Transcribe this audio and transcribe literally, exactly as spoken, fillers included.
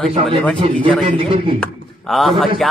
की बल्लेबाजी की जा रही है। आहा, क्या।